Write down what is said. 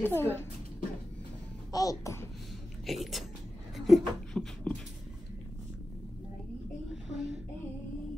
It's good. 8. 8. 98.8.